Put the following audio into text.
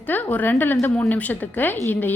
ஒரு 2லேருந்து 3 நிமிஷத்துக்கு இந்த